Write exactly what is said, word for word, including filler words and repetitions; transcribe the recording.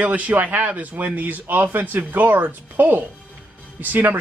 Issue I have is when these offensive guards pull. You see number